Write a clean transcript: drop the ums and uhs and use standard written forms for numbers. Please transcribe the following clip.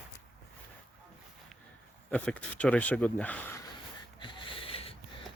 Efekt wczorajszego dnia.